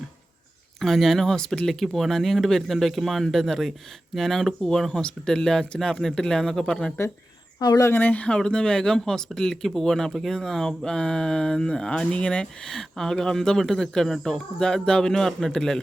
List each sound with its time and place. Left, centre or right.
0.8 s speech: centre
1.2 s speech: centre
8.0 s speech: left
8.4 s speech: centre
12.6 s speech: centre